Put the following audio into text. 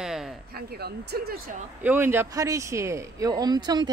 향기가 엄청 좋죠. 요 이제 파리시 요 엄청.